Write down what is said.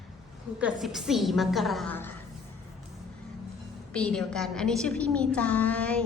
เกิด 14 มกราค่ะ ปีเดียวกัน อันนี้ชื่อพี่มีใจ